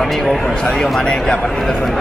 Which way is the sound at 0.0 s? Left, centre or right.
Centre.